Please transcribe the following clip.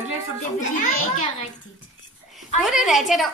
Det er fordi, det ikke er rigtigt. Nu er det Nadia, der.